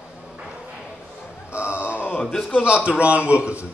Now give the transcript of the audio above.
Oh, this goes out to Ron Wilkerson.